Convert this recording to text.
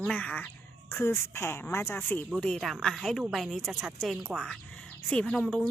นะคะ คือแผงมาจากสีบุรีรัมย์อ่ะให้ดูใบนี้จะชัดเจนกว่า สีพนมรุ้ง